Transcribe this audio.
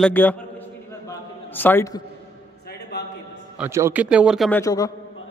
लग गया साइड। अच्छा, और कितने ओवर का मैच होगा?